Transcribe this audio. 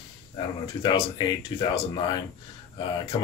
I don't know, 2008, 2009. Come